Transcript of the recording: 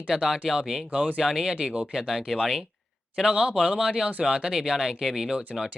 တပ်သားတယောက်ဖြင့်ဂုဏ်စရာနေ့ရက်တွေကိုဖြတ်သန်းခဲ့ပါတယ်။ကျွန်တော်ကဘောလုံးသမားတယောက်ဆိုတာသက်သေပြနိုင်ခဲ့ပြီလို့ကျွန်တော်ထ